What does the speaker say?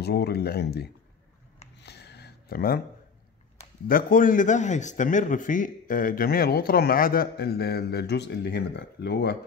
اللي عندي. تمام. ده كل ده هيستمر في جميع الغطرة ما عدا الجزء اللي هنا ده اللي هو.